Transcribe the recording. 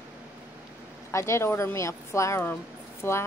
I did order me a flower.